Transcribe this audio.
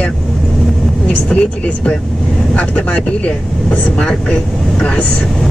Не встретились бы автомобили с маркой ГАЗ.